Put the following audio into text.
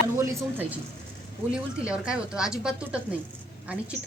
पण ओलीच उलथायची. ओली उलथिल्यावर काय होतं, अजिबात तुटत नाही आणि चिट.